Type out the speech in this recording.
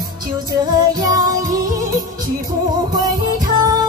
就这样一去不回头。